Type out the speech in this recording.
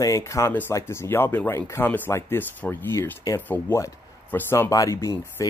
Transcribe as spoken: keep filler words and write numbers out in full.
Saying comments like this, and y'all been writing comments like this for years, and for what? For somebody being fair.